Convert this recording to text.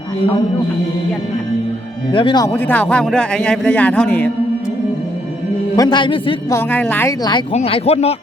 เอาอยู่หั่นเรียนหั่น เดี๋ยวพี่น้องผมสิท้าวความกันเด้อไอ้ไงวิทยาเท่านี้ เพิ่นไทยมิวสิกบอกไงหลายหลายของหลายคนเนาะ